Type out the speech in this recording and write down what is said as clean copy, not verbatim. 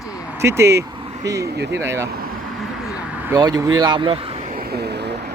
ชื่อจีพี่อยู่ที่ไหนเหรอ อยู่บุรีรัมย์เนาะโอ้โห